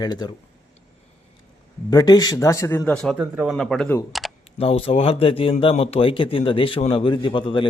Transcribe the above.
ಹೇಳಿದರು. ಬ್ರಿಟಿಷ್ ದಾಸ್ಯದಿಂದ ಸ್ವಾತಂತ್ರ್ಯವನ್ನು ಪಡೆದು ನಾವು ಸೌಹಾರ್ದತೆಯಿಂದ ಮತ್ತು ಐಕ್ಯತೆಯಿಂದ ದೇಶವನ್ನು ಅಭಿವೃದ್ಧಿ ಪಥದಲ್ಲಿ.